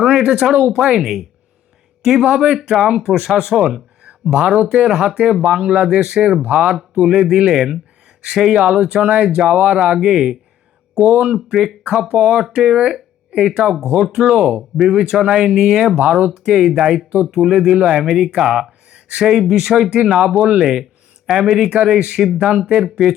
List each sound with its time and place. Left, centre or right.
0.2 s speech: centre
4.5 s speech: right
4.9 s speech: right
6.4 s speech: right
7.0 s speech: centre
12.4 s speech: centre
12.6 s speech: right
18.9 s a sound: right
19.2 s speech: centre
21.2 s speech: centre
21.7 s speech: right
22.2 s speech: centre
22.4 s speech: right